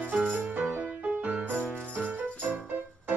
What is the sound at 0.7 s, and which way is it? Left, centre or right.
Music, right.